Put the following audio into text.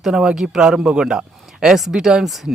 ನೂತನವಾಗಿ ಪ್ರಾರಂಭಗೊಂಡ SB times.